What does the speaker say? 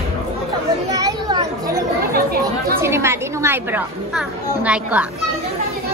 ꯁꯤꯅꯦꯃꯥꯗꯤ ꯅꯨꯡꯉꯥꯏꯕ꯭ꯔꯣ? ꯅꯨꯡꯉꯥꯏꯀꯣ?